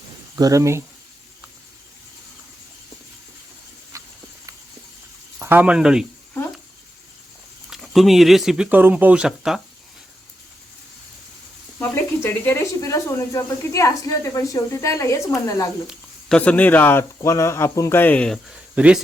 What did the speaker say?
गरम आहे. हा मंडळी, तुम्ही ही रेसिपी करून पाहू शकता. मग आपल्या खिचडीच्या रेसिपीला सोनूची बाप्पा किती हसले होते, पण शेवटी त्याला हेच म्हणणं लागलं. तसं नाही राहत कोणा, आपण काय रेसिपी.